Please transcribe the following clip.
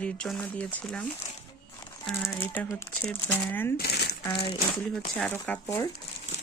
জন্য দিয়েছিলাম। আর এটা হচ্ছে ব্যান্ড, আর এগুলি হচ্ছে আরো কাপড়।